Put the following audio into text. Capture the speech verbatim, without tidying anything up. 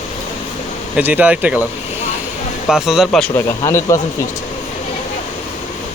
এই যে এটা আরেকটা কালার, পাঁচ হাজার পাঁচশো টাকা, hundred percent fixed.